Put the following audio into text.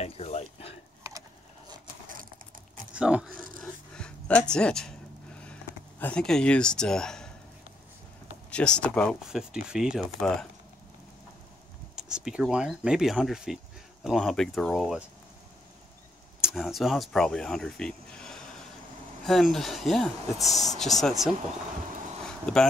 Ankerlight. So that's it. I think I used just about 50 feet of speaker wire, maybe 100 feet. I don't know how big the roll was. So that was probably 100 feet. And yeah, it's just that simple. The